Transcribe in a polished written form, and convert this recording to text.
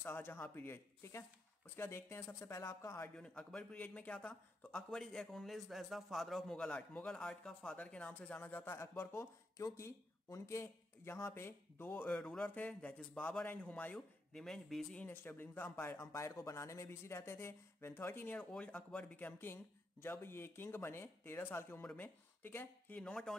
Shahjahan period, ठीक है। उसके बाद देखते हैं सबसे पहला आपका art during Akbar period में क्या था। तो Akbar is acknowledged as the father of Mughal art. Mughal art का फादर के नाम से जाना जाता है अकबर को, क्योंकि उनके यहाँ पे दो रूलर थे, that is Babur and Humayun, remain busy in establishing the empire, empire को बनाने में बिजी रहते थे। When 13 year old Akbar became king, जब ये किंग बने 13 साल की उम्र में, ठीक है, ही नॉट